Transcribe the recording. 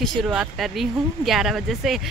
की शुरुआत कर रही हूँ 11 बजे से।